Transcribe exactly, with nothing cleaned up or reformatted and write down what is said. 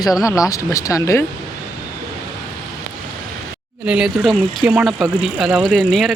தான் last bus stand. இந்த நிலையத்தோட முக்கியமான பகுதி, அதாவது நேர.